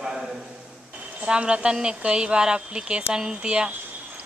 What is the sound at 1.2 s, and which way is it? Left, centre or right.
Speech, centre.